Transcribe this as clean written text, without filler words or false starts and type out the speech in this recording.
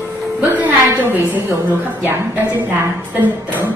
Bước thứ hai trong việc sử dụng luật hấp dẫn đó chính là tin tưởng.